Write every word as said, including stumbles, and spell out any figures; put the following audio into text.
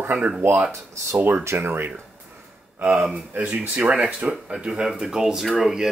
hundred watt solar generator. Um, as you can see right next to it, I do have the Goal Zero Yeti.